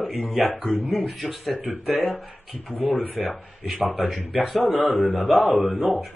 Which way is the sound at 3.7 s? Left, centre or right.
Centre.